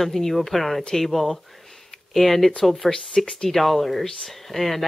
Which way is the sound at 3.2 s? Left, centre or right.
Centre.